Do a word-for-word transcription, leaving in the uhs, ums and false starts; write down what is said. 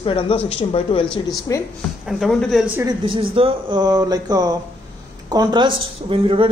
On the sixteen by two L C D screen. And coming to the L C D, this is the uh, like uh, contrast. So when we rotate